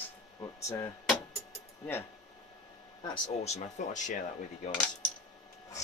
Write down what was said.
But yeah, that's awesome. I thought I'd share that with you guys.